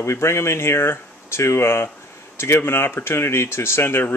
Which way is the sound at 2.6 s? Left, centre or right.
Left.